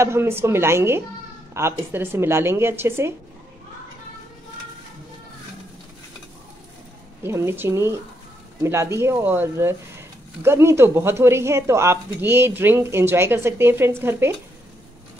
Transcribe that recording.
अब हम इसको मिलाएंगे। आप इस तरह से मिला लेंगे अच्छे से। ये हमने चीनी मिला दी है और गर्मी तो बहुत हो रही है, तो आप ये ड्रिंक एंजॉय कर सकते हैं फ्रेंड्स घर पे।